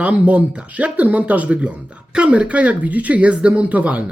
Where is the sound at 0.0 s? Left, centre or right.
Right.